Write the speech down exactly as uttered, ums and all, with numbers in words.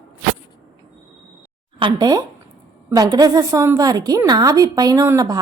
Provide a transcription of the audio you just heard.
అంటే వెంకటేశ్వర స్వామి వారికి నాభి పైన ఉన్న.